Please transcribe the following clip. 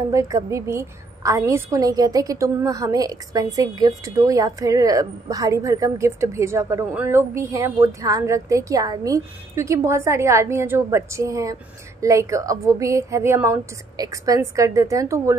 Member कभी भी armies को नहीं कहते कि तुम हमें एक्सपेंसिव गिफ्ट दो या फिर भारी भरकम गिफ्ट भेजा करो। उन लोग भी हैं, वो ध्यान रखते हैं कि आर्मी, क्योंकि बहुत सारी आर्मी हैं जो बच्चे हैं, लाइक वो भी heavy amount expense कर देते हैं, तो वो।